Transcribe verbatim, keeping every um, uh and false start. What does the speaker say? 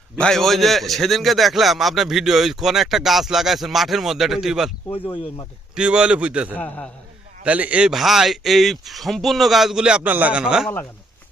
ভাই, ওই যে সেদিনকে দেখলাম আপনার ভিডিও, ওই কোন একটা গাছ লাগাইছেন মাঠের মধ্যে, একটা টিউবওয়েল, ওই যে ওই ওই মাঠে টিউবওয়েলে পুঁতেছেন। হ্যাঁ হ্যাঁ হ্যাঁ। তাহলে এই ভাই এই সম্পূর্ণ গাছগুলি আপনার লাগানো? হ্যাঁ। সব আমার লাগানো।